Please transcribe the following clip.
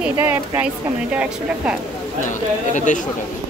এটা প্রাইস কেমন? এটা 100 টাকা? না, এটা 150 টাকা।